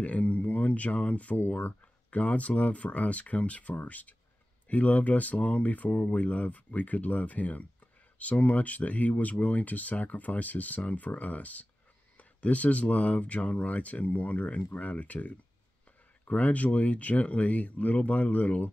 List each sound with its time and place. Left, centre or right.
0.0 s speech: left